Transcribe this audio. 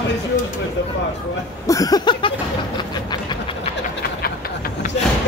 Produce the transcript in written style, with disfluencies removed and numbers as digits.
Is yours with the first one?